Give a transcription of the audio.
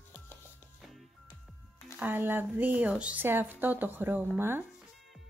Άλλα δύο σε αυτό το χρώμα.